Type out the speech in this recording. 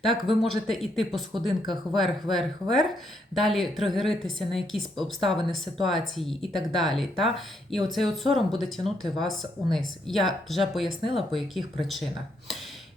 Так, ви можете йти по сходинках вверх, вверх, вверх, далі тригеритися на якісь обставини ситуації і так далі. Та? І оцей от сором буде тягнути вас униз. Я вже пояснила, по яких причинах.